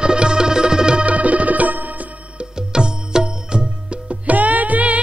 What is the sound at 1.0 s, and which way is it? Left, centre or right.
Music, right.